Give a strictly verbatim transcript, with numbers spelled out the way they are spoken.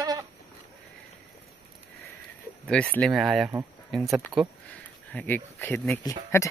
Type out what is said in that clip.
तो इसलिए मैं आया हूँ इन सबको आगे खेदने के लिए। हट।